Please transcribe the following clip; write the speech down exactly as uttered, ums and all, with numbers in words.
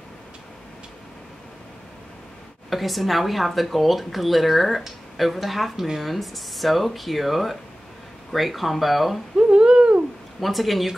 Okay, so now we have the gold glitter over the half moons. So cute. Great combo. Woohoo! Once again, you